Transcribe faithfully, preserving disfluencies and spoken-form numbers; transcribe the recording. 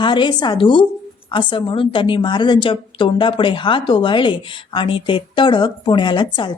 रे साधू, असं म्हणून त्यांनी महाराजांच्या तोंडापुढे हात ओवाळले आणि ते तडक पुण्याला चालते.